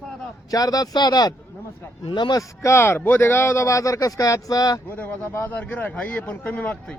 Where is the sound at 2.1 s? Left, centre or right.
Left.